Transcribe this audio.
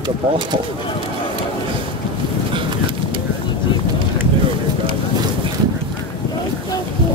The ball.